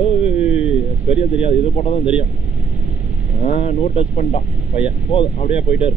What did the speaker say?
சரியாக தெரியாது, இது போட்டால் தான் தெரியும். 100 டச் பண்ணிட்டான் பையன், போதும், அப்படியே போயிட்டே.